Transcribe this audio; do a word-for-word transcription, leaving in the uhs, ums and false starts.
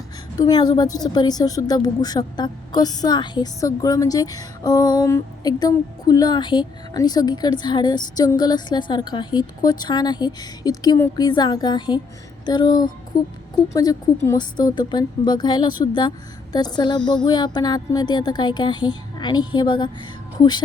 तुम्ही आजूबाजूचा परिसरसुद्धा बघू शकता कसं आहे सगळं, म्हणजे अम, एकदम खुलं आहे आणि सगळीकडे झाडं, जंगल असल्यासारखं आहे. इतकं छान आहे, इतकी मोकळी जागा आहे. तर खूप खूप म्हणजे खूप मस्त होतं पण बघायलासुद्धा. तर चला बघूया आपण आतमध्ये आता काय काय आहे. आणि हे बघा, हुशार.